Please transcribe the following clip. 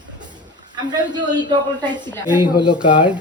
আমরা ওই যে ওই ডবলটাই ছিলাম। এই হলো কার্ড।